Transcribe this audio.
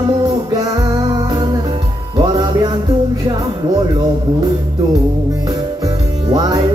मोगान घराब्यान तुमच्या व्हडलो पूत तूं.